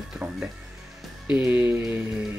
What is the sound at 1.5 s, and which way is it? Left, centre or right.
Speech, right.